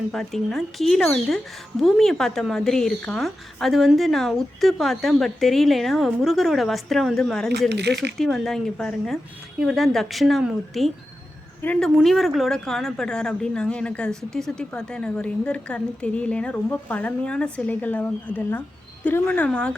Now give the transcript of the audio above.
பார்த்தீங்கன்னா கீழே வந்து பூமியை பார்த்த மாதிரி இருக்கான். அது வந்து நான் உத்து பார்த்தேன், பட் தெரியல. ஏன்னா முருகரோட வஸ்திரம் வந்து மறைஞ்சிருந்தது. சுற்றி வந்தால் இங்கே பாருங்கள், இவர் தான் தட்சிணாமூர்த்தி. இரண்டு முனிவர்களோட காணப்படுறார் அப்படின்னாங்க. எனக்கு அதை சுற்றி சுற்றி பார்த்தா எனக்கு அவர் எங்கே இருக்காருன்னு தெரியல. ஏன்னா ரொம்ப பழமையான சிலைகள் அவங்க அதெல்லாம். திருமணமாக.